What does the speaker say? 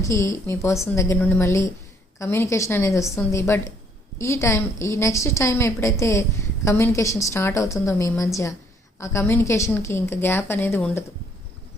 మీ person దగ్గర నుండి మళ్ళీ కమ్యూనికేషన్ అనేది వస్తుంది. బట్ ఈ నెక్స్ట్ టైం ఎప్పుడైతే కమ్యూనికేషన్ స్టార్ట్ అవుతుందో మీ మధ్య, ఆ కమ్యూనికేషన్కి ఇంకా గ్యాప్ అనేది ఉండదు.